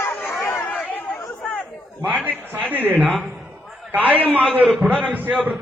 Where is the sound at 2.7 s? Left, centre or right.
Right.